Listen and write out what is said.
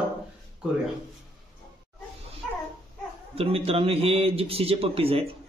करूया. तर मित्रांनो, हे जिप्सीचे पप्पीज आहेत.